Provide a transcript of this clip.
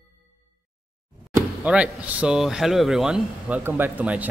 Alright, so hello everyone, welcome back to my channel.